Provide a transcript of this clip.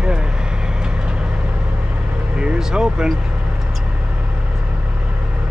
Okay. Here's hoping.